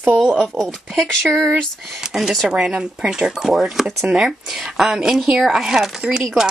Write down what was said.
Full of old pictures and just a random printer cord that's in there. In here I have 3D